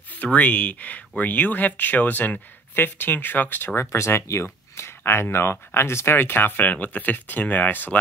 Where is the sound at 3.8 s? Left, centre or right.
Left.